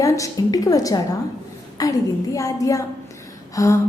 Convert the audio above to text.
ఇంటికి వచ్చాడా? అడిగింది ఆద్య. హా.